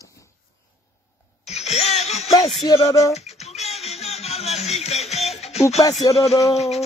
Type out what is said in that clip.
Ukpẹsi ororo. Ukpẹsi ororo.